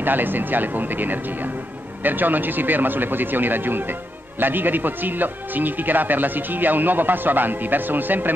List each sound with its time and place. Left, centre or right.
0.0 s a man's voice: right